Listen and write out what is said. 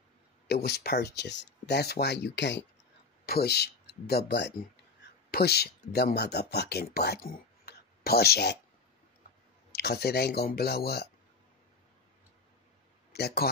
It was purchased. That's why you can't push the button. Push the motherfucking button. Push it. Because it ain't going to blow up. That car.